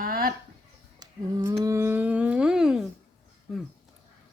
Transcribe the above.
ด